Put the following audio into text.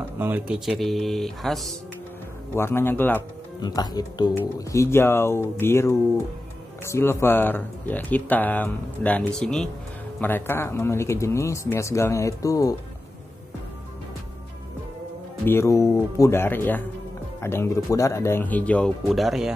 Memiliki ciri khas warnanya gelap, entah itu hijau, biru, silver, ya hitam. Dan di sini mereka memiliki jenis bias galnya itu biru pudar ya. Ada yang biru pudar, ada yang hijau pudar ya.